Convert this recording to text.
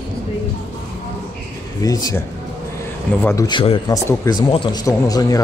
Видите? Но в аду человек настолько измотан, что он уже не